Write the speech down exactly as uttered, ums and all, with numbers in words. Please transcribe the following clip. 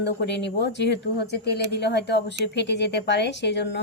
করে নিব, যেহেতু হচ্ছে তেলে দিলে হয়তো অবশ্যই ফেটে যেতে পারে, সেজন্য।